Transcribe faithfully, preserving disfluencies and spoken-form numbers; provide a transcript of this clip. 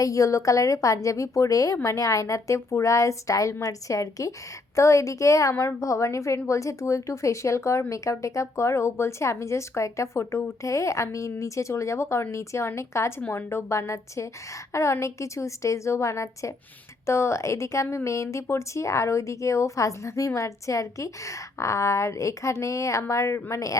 Yellow কালারের পাঞ্জাবি পরে মানে আয়নাতে পুরা স্টাইল মারছে আর কি। তো এদিকে আমার ভবানী ফ্রেন্ড বলছে তুই একটু ফেসিয়াল কর, makeup take up কর। ও বলছে আমি জাস্ট কয়েকটা ফটো উঠে আমি নিচে চলে যাব, কারণ নিচে অনেক কাজ, মণ্ডপ বানাচ্ছে আর অনেক কিছু স্টেজও বানাচ্ছে। তো এদিকে আমি মেহেন্দি পরছি আর ওইদিকে ও ফাজলামি মারছে আর কি। আর এখানে আমার মানে।